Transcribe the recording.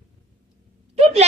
Tout lè.